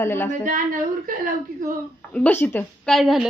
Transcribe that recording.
झालेलं असतं. उरकायला लाव की गं. बस इथं. काय झालं?